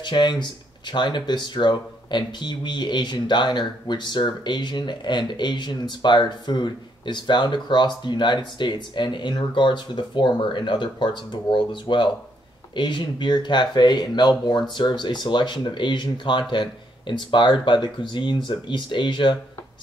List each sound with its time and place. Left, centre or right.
0.0 s speech: left
16.5 s speech: left